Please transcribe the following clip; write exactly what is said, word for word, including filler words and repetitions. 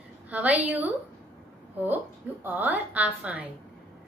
How are you? Hope you all are fine.